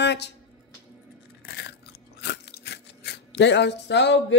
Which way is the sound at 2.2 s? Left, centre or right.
Left.